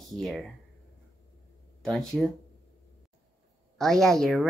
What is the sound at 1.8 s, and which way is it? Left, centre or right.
Speech, centre.